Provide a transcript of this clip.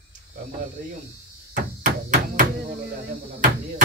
Vamos al río, bañamos y solo le hacemos la metida.